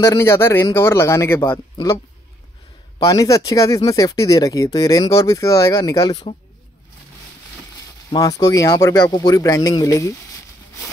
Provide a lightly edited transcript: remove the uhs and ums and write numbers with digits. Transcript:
अंदर नहीं जाता रेन कवर लगाने के बाद, मतलब पानी से अच्छी खासी इसमें सेफ्टी दे रखी है। तो ये रेन कवर भी इसके साथ आएगा, निकाल इसको। मास्को की यहाँ पर भी आपको पूरी ब्रांडिंग मिलेगी।